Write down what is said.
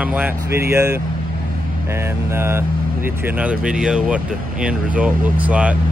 Lapse video, and we'll get you another video of what the end result looks like.